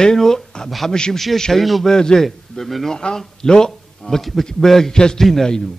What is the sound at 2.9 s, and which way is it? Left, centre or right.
A man's voice, centre.